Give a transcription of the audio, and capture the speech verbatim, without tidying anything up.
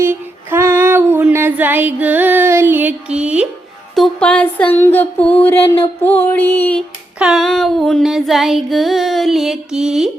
खाऊन जाय ग लेकी. तुपा संग पुरण पोळी खाऊन जाय ग लेकी.